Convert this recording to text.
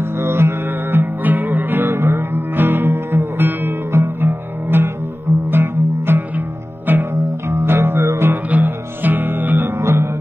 Δεν προλαβαίνω, δεν θέλω να σε.